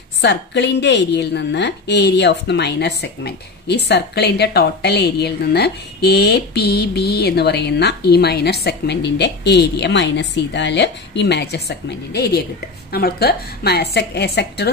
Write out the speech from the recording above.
സർക്കിളിന്റെ ഏരിയയിൽ നിന്ന് area of the minor segment, ഈ സർക്കിളിന്റെ ടോട്ടൽ ഏരിയയിൽ നിന്ന് APB എന്ന് പറയുന്ന ഈ മൈനർ സെഗ്മെന്റിന്റെ ഏരിയ മൈനസ് ചെയ്താൽ ഈ മേജർ സെഗ്മെന്റിന്റെ ഏരിയ കിട്ടും. നമ്മൾക്ക് സെക്ടർ.